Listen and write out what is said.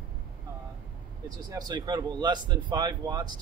It's just absolutely incredible. Less than 5 watts.